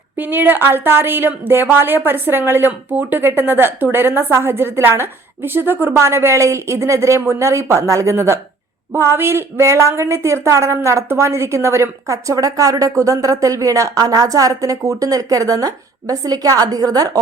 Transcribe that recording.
പിന്നീട് അൾത്താരയിലും ദേവാലയ പരിസരങ്ങളിലും പൂട്ടുകെട്ടുന്നത് തുടരുന്ന സാഹചര്യത്തിലാണ് വിശുദ്ധ കുർബാന വേളയിൽ ഇതിനെതിരെ മുന്നറിയിപ്പ് നൽകുന്നത്. ഭാവിയിൽ വേളാങ്കണ്ണി തീർത്ഥാടനം നടത്തുവാനിരിക്കുന്നവരും കച്ചവടക്കാരുടെ കുതന്ത്രത്തിൽ വീണ് അനാചാരത്തിന് കൂട്ടുനിൽക്കരുതെന്ന് ബസിലിക്ക അധികൃതർ.